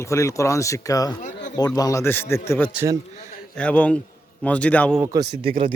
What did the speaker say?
খলিল কোরআন শিক্ষা বোর্ড বাংলাদেশ দেখতে পাচ্ছেন এবং মসজিদে আবু বকর সিদ্দিক।